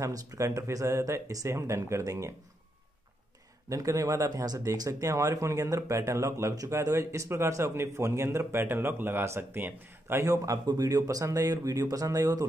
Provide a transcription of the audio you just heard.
हम इस प्रकार इंटरफेस आ जाता है, इसे हम डन कर देंगे। डन करने के बाद आप यहाँ से देख सकते हैं हमारे फ़ोन के अंदर पैटर्न लॉक लग चुका है। तो इस प्रकार से अपने फ़ोन के अंदर पैटर्न लॉक लगा सकते हैं। तो I hope आपको वीडियो पसंद आई, और वीडियो पसंद आई हो तो।